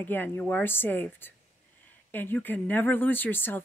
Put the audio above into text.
Again, you are saved. And you can never lose your salvation.